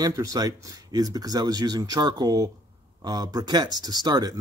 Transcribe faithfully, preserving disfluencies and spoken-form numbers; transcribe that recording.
Anthracite is because I was using charcoal uh, briquettes to start it.